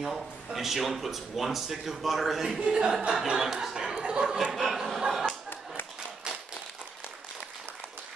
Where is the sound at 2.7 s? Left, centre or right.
Centre.